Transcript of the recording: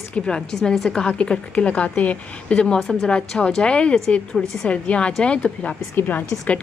इसकी ब्रांचेस मैंने इसे कहा कि कट करके लगाते हैं, तो जब मौसम ज़रा अच्छा हो जाए, जैसे थोड़ी सी सर्दियाँ आ जाएँ, तो फिर आप इसकी ब्रांचेस कट।